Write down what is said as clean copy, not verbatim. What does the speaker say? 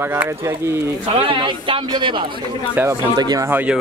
Acá que estoy aquí. Chavales, hay cambio de base. Se va, ponte aquí mejor yo.